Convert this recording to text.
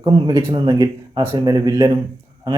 ഒക്കെ മികച്ചു നിന്നെങ്കിൽ ആ സിനിമയിലെ വില്ലനും. അങ്ങനെ.